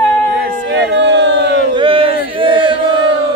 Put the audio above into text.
Terceiro! Terceiro!